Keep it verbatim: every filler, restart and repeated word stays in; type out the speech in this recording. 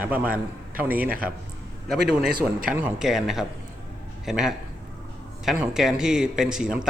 ประมาณเท่านี้นะครับ แล้วไปดูในส่วนชั้นของแกนนะครับ เห็นไหมฮะ ชั้นของแกนที่เป็นสีน้ำตาล